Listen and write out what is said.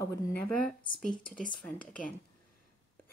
I would never speak to this friend again.